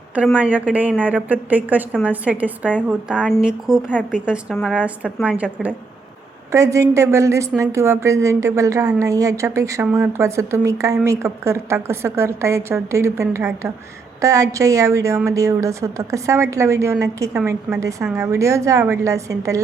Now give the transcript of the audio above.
तर माझ्याकडे येणारं प्रत्येक कस्टमर सॅटिस्फाय होता आणि खूप हॅपी कस्टमर असतात माझ्याकडे. प्रेझेंटेबल दिसणं किंवा प्रेझेंटेबल राहणं याच्यापेक्षा महत्त्वाचं तुम्ही काय मेकअप करता, कसं करता याच्यावरती डिपेंड राहतं. तर आजच्या या व्हिडिओमध्ये एवढंच होतं. कसा वाटला व्हिडिओ नक्की कमेंटमध्ये सांगा. व्हिडिओ जर आवडला असेल तर.